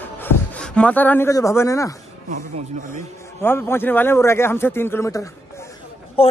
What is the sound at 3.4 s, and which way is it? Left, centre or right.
Speech, centre.